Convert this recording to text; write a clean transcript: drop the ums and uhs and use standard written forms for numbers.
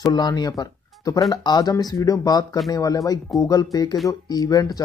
सोलानिया पर। तो फ्रेंड आज हम इस वीडियो में बात करने वाले हैं भाई गूगल पे के जो इवेंट चल